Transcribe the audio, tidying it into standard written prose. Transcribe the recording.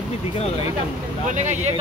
दिख रहा है। बोलेगा ये।